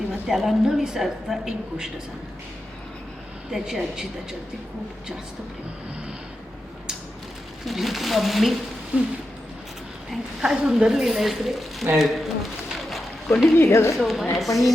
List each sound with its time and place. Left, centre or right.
0.1 s a woman's voice: centre
3.5 s a woman's voice: centre
7.6 s speech: centre
8.9 s fusillade: right
10.1 s a woman's voice: centre
13.6 s speech: left
13.9 s speech: centre